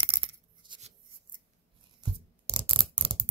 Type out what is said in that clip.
(no speech)